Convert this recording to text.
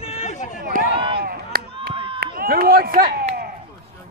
Who wants it?